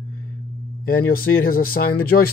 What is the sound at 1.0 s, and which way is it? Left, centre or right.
Speech, left.